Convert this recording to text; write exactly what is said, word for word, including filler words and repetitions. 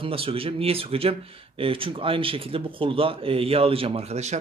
Da sökeceğim. Niye sökeceğim? E, çünkü aynı şekilde bu kolu da e, yağlayacağım arkadaşlar.